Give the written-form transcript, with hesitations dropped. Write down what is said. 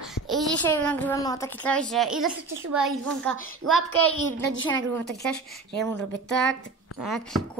I dzisiaj nagrywamy o takie coś, że i zostawcie suba, i dzwonka, i łapkę, i no dzisiaj nagrywamy takie coś, że ja mu robię tak, tak, tak.